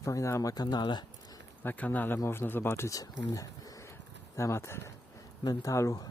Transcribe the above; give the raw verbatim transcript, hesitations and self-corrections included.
Wspominałem o kanale. Na kanale można zobaczyć u mnie temat mentalu.